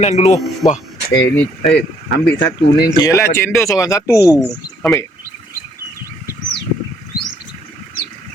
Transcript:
Dulu. Bah. Eh ni ambil satu ni. Yelah, cendol seorang satu. Ambil.